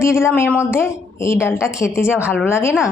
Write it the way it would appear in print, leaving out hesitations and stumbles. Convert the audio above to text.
দিয়ে দিলাম এর মধ্যে। এই ডালটা খেতে যা ভালো লাগে না।